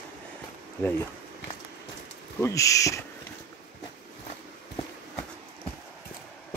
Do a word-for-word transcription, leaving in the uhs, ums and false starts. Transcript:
Olha aí, ó. Ixi.